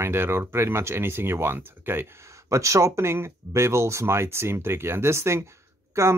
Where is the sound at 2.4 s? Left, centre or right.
Right.